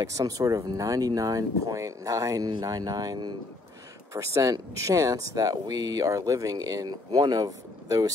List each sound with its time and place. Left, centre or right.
0.0 s speech: right
4.1 s speech: right